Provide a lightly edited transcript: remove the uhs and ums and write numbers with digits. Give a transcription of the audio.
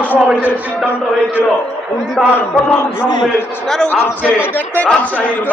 সমাবেশের সিদ্ধান্ত হয়েছিল, তার প্রথম সমাবেশ আজকে রাজশাহীর।